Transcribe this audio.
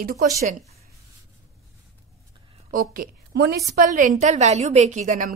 ಇದು question. Okay, municipal rental value ಬೇಕೀಗ ನಮಗೆ.